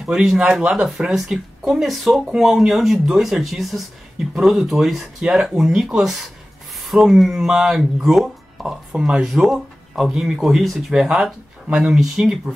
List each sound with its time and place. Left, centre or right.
0.0 s speech: centre